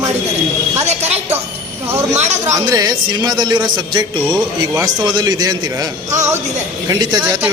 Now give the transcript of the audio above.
ಮಾಡಿದ್ದಾರೆ. ಅದೇ ಕರೆಕ್ಟು ಅವ್ರು ಮಾಡೋದ್ರು. ಅಂದ್ರೆ ಸಿನಿಮಾದಲ್ಲಿರೋ ಸಬ್ಜೆಕ್ಟು ಈಗ ವಾಸ್ತವದಲ್ಲೂ ಇದೆ ಅಂತೀರಾ? ಹಾಂ, ಹೌದಿದೆ. ಖಂಡಿತ ಜಾತಿ.